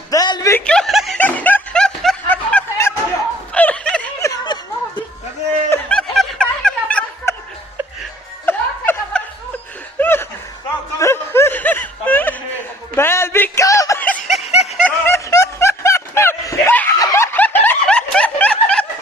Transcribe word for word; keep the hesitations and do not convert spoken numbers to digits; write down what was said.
Dahil Vico! Dahil Vico!